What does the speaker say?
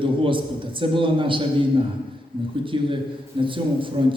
До Господа. Це була наша війна. Ми хотіли на цьому фронті.